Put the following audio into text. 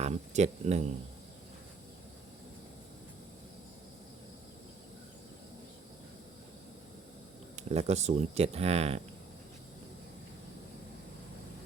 371 แล้วก็ 075